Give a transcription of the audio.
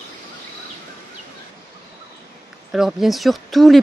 Alors bien sûr, tous les